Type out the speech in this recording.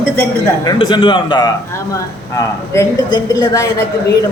2 send தான். 2 send தான் உண்டா? ஆமா. 2 சென்டில் தான் எனக்கு வீடு.